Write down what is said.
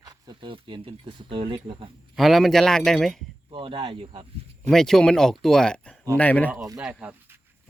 สเตอร์เปลี่ยนเป็นสเตอร์เล็กแล้วครับ เอาแล้วมันจะลากได้ไหม ก็ได้อยู่ครับ ไม่ช่วงมันออกตัวมันได้ไหมนะ ออกได้ครับ